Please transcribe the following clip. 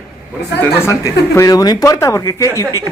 Por eso entonces no salte. Pero no importa, porque es que.